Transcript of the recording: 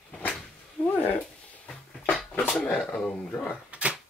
What? What's in that drawer?